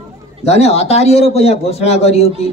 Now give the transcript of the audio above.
झनै हतारिएर पो यहाँ घोषणा गरियो कि।